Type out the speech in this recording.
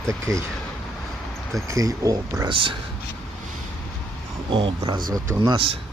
Такий образ. Образ. От у нас.